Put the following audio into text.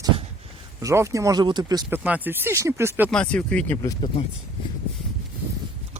В жовтні може бути плюс 15, в січні плюс 15, в квітні плюс 15.